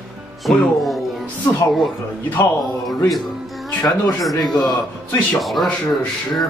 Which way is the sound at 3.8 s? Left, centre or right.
Left.